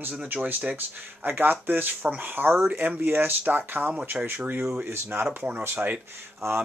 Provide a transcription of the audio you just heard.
And the joysticks. I got this from hardmvs.com, which I assure you is not a porno site.